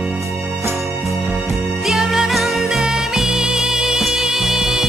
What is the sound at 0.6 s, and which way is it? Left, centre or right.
Music, right.